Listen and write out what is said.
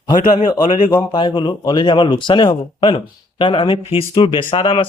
হয়তো আমি অলৰেডি গম পাই গ'লোঁ, অলৰেডি আমাৰ লোকচানেই হ'ব, হয় নহয়? কাৰণ আমি ফ্ৰিজটোৰ বেচা দাম।